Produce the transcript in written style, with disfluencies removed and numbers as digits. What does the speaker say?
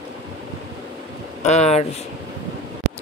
আর।